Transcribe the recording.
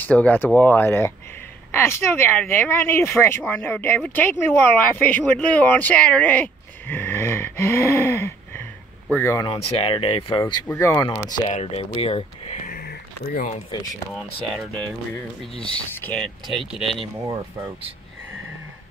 Still got the walleye there. I still got it, David. I need a fresh one, though, David. Take me walleye fishing with Lou on Saturday. We're going on Saturday, folks. We're going on Saturday. We're going fishing on Saturday. We just can't take it anymore, folks.